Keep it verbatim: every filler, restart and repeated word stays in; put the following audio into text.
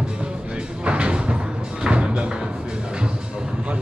Snake. And then we'll see.